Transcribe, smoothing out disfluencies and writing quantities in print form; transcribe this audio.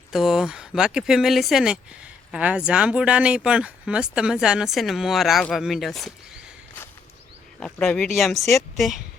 તો બાકી ફેમિલી છે ને, આ જાંબુડાને પણ મસ્ત મજાનો છે ને મોર આવવા માંડ્યો છે. આપણા વિડીયામાં છે જ તે.